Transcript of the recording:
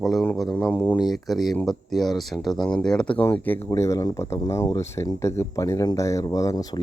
அளவுன்னு பார்த்தோம்னா 3 acre 86 send தாங்க. இந்த இடத்துக்கு அவங்க கேட்கக்கூடிய விலைன்னு பார்த்தோம்னா ஒரு சென்ட்டுக்கு 12,000 ரூபா தாங்க சொல்லி.